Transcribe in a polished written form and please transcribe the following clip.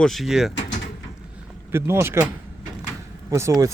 Також є підножка, висовується.